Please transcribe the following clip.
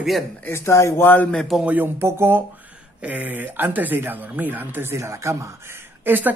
Bien, esta igual me pongo yo un poco antes de ir a dormir, antes de ir a la cama. Esta